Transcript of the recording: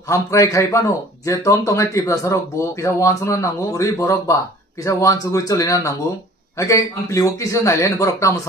Hamkrai khai phano je tong tongnai Tiprasa rok bo kisa uansukna nango, kwrwi borok ba kisa uansugwi cholina nango. Haikhe mangpili o kisa nailaino borok tamo.